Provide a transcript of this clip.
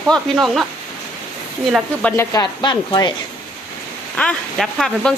พ่อพี่น้องเนาะ นี่แหละคือบรรยากาศบ้านข่อย อ่ะจับภาพให้เบิ่ง